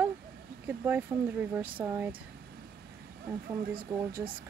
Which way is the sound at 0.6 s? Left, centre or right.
Centre.